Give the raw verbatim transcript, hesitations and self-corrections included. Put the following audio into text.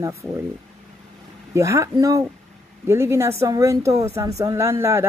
Afford it. You hot now. You live in a some rent house and some landlord.